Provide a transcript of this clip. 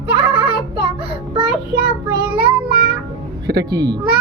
সেটা কি?